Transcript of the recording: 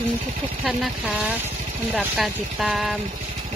ทุกๆท่านนะคะสำหรับการติดตาม